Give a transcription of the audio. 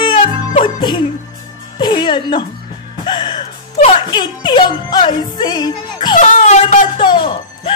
不得，天哪！我一定爱死，开巴肚。